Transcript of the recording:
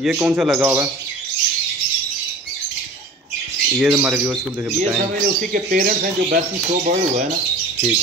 ये कौन सा लगा हुआ है? ये हमारे व्यूअर्स को बताएं। ये समझ उसी के पेरेंट्स हैं जो best in show bird हुआ है ना। ठीक।